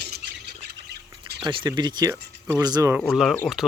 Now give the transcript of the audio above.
İşte bir iki ıvır zıvır var. Oralar orta.